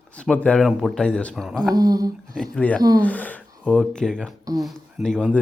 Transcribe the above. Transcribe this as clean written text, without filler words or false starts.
சும்மா தேவையான போட்டால் டேஸ்ட் பண்ணணும் இல்லையா? ஓகேக்கா. இன்றைக்கி வந்து.